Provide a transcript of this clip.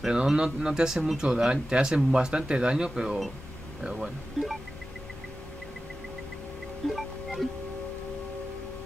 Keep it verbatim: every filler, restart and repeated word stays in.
Pero no, no, no te hace mucho daño, te hace bastante daño, pero, pero bueno.